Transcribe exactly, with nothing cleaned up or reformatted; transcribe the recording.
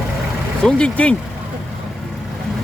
สูงจริง ๆ